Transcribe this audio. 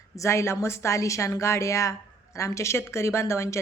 जायला मस्त आलिशान गाड्या आणि आमच्या शेतकरी बांधवांच्या.